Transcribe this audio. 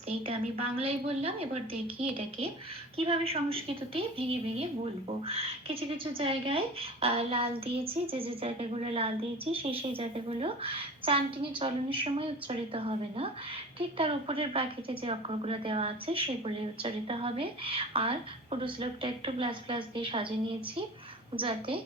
এইটা আমি বাংলায় বললাম, এবার দেখি এটাকে কিভাবে সংস্কৃততে ভেঙে ভেঙে বলবো। কিছু কিছু জায়গায় লাল দিয়েছি, যে যে জায়গাগুলো লাল দিয়েছি সেই সেই জায়গাগুলো চ্যান্টিংয়ে চলনের সময় উচ্চারিত হবে না, ঠিক তার উপরের ব্র্যাকেটে যে অক্ষরগুলো দেওয়া আছে সেগুলো উচ্চারিত হবে। আর পুরো শ্লোকটা একটু প্লাস প্লাস দিয়ে সাজিয়ে নিয়েছি যাতে।